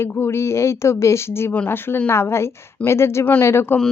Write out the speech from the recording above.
ঘুরি, এই তো বেশ জীবন। আসলে না ভাই, মেয়েদের জীবন এরকম।